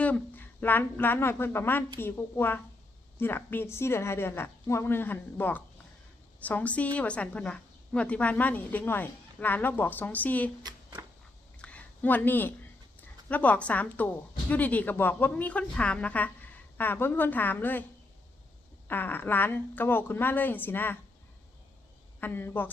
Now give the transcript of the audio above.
มหลานน้อยเพิ่นประมาณปีกว่าๆนี่ล่ะปี 4 เดือน 5 เดือนละงวดหนึ่งหันบอก24ว่าซั่นเพิ่นว่างวดที่ผ่านมานี่เด็กน้อยหลานเราบอก24งวดนี้เราบอกสามตัวอยู่ดีๆก็บอกว่ามีคนถามนะคะบ่มีคนถามเลย หลานก็บอกขึ้นมาเลยจังซี่นะ อันบอก